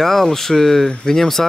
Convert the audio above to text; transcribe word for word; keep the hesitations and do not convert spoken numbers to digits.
Și venim să.